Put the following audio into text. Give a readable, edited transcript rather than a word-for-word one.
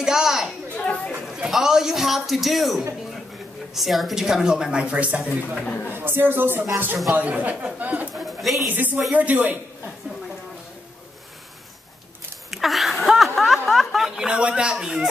Guy, all you have to do, Sarah, could you come and hold my mic for a second? Sarah's also a master of Bollywood. Ladies, this is what you're doing. And you know what that means.